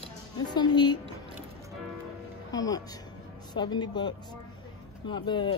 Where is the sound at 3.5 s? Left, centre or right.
Centre.